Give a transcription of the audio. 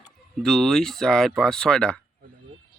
2, 4, 5, 6টা।